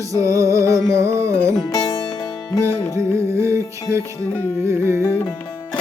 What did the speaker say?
Zaman merik kekliğim.